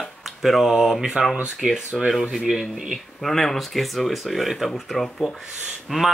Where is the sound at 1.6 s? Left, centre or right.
Centre.